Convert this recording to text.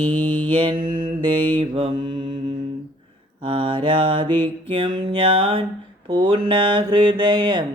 നീ എൻ ദൈവം, ആരാധിക്കും ഞാൻ പൂർണ്ണ ഹൃദയം.